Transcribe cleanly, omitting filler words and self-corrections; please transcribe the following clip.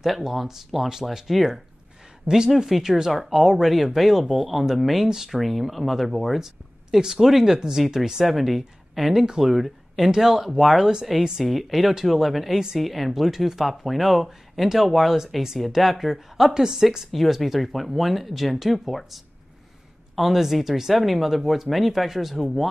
that launched last year. These new features are already available on the mainstream motherboards, excluding the Z370, and include Intel Wireless AC, 802.11 AC, and Bluetooth 5.0, Intel Wireless AC adapter, up to 6 USB 3.1 Gen 2 ports. On the Z370 motherboards, manufacturers who want